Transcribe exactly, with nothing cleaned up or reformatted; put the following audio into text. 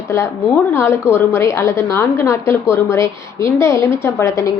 மூணு நாளுக்கு ஒரு முறை அல்லது நான்கு நாட்களுக்கு ஒரு முறை இந்த எலுமிச்சம் பழத்தை நீங்கள்.